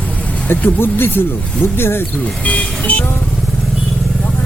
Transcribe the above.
একটু বুদ্ধি ছিল, বুদ্ধি হয়েছিল।